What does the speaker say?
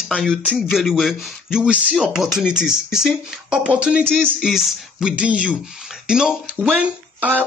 And you think very well, you will see opportunities. You see, opportunities is within you. You know, when I